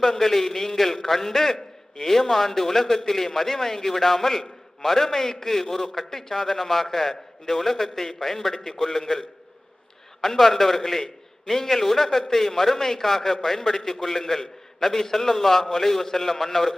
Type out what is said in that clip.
இன்பங்களை நீங்கள் கண்டு ஏமாந்து உலகத்திலே மதிமயங்கி விடாமல் மறுமைக்கு ஒரு கட்டுச்சாதனமாக இந்த உலகத்தை பயன்படுத்திக் கொள்ளுங்கள். அன்பார்ந்தவர்களே, நீங்கள் உலகத்தை மறுமைக்காக பயன்படுத்திக் கொள்ளுங்கள். நபி ஸல்லல்லாஹு அலைஹி வஸல்லம் அன்னவர்கள்.